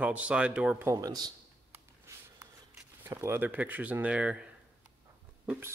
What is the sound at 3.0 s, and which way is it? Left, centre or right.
Speech, right.